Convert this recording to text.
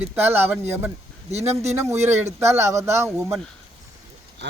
எடுத்தால் அவன் யமன், தினம் தினம் உயிரை எடுத்தால் அவன் தான் உமன்.